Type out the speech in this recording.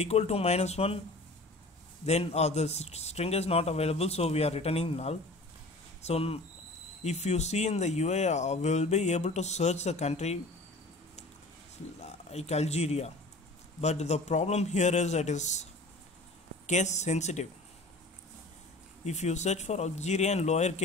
Equal to -1, then the string is not available, so we are returning null. So if you see in the UI, we will be able to search the country like Algeria, but the problem here is it is case sensitive. If you search for Algeria in lowercase,